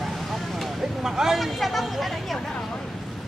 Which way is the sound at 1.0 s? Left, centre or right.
Centre.